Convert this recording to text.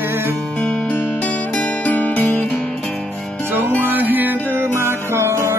So I hand her my card.